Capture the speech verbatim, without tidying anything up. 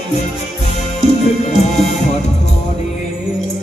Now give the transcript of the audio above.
ขึ้นหอดพอดี